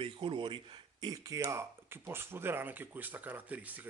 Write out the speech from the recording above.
Bei colori e che può sfoderare anche questa caratteristica.